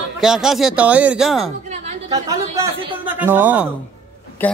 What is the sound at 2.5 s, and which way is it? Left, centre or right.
A woman's voice, centre.